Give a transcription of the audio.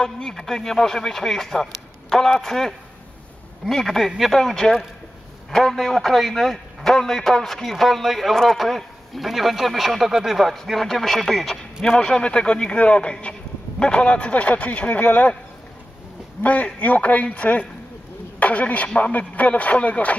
Nigdy nie może mieć miejsca. Polacy, nigdy nie będzie wolnej Ukrainy, wolnej Polski, wolnej Europy, gdy nie będziemy się dogadywać, nie będziemy się bić. Nie możemy tego nigdy robić. My Polacy doświadczyliśmy wiele. My i Ukraińcy przeżyliśmy, mamy wiele wspólnego z